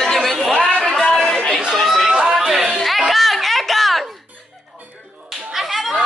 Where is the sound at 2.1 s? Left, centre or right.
Centre.